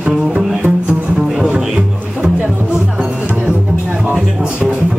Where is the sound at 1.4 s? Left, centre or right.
Centre.